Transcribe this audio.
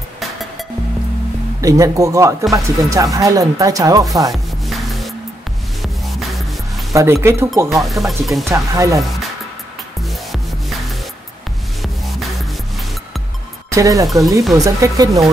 Để nhận cuộc gọi, các bạn chỉ cần chạm hai lần tay trái hoặc phải. Và để kết thúc cuộc gọi, các bạn chỉ cần chạm hai lần. Trên đây là clip hướng dẫn cách kết nối.